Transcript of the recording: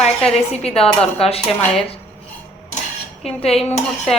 একটা রেসিপি দেওয়া দরকার সেমাইয়ের, কিন্তু এই মুহূর্তে।